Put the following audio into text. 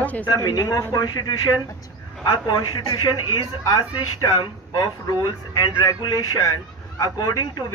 The meaning of constitution. A constitution is a system of rules and regulation according to